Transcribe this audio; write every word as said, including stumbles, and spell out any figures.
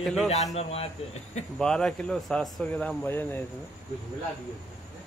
Kilo जानवर वहाँ थे। बारह किलो सात सौ ग्राम वजन है इसमें। कुछ मिला दिए।